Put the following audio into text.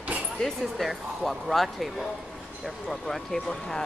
This is their foie gras table. Their foie gras table has